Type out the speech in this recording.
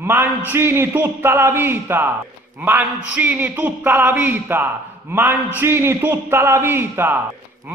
Mancini tutta la vita! Mancini tutta la vita! Mancini tutta la vita!